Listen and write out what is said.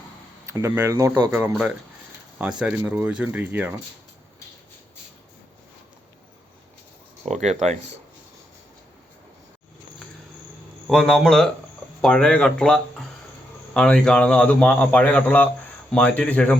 അതിന്റെ മേൽനോട്ടമൊക്കെ നമ്മുടെ ആശാരി നിർവഹിച്ചുകൊണ്ടിരിക്കുകയാണ്. Okay, thanks. അപ്പോൾ നമ്മൾ പഴയ കട്ടള ആണ് ഈ കാണുന്നത്. അത് പഴയ കട്ടള മാറ്റിയതിന് ശേഷം.